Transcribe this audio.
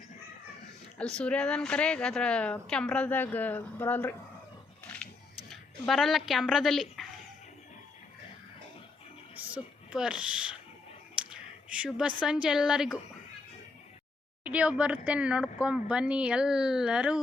ಅಲ್ಲಿ ಸೂರ್ಯ ಅದಾನ ಕರೆ, ಅದ್ರ ಕ್ಯಾಮ್ರಾದಾಗ ಬರಲ್ರಿ, ಬರಲ್ಲ ಕ್ಯಾಮ್ರಾದಲ್ಲಿ. ಸೂಪರ್. ಶುಭ ಸಂಜೆ ಎಲ್ಲರಿಗೂ. ವಿಡಿಯೋ ಬರುತ್ತೆ, ನೋಡ್ಕೊಂಡ್ ಬನ್ನಿ ಎಲ್ಲರೂ.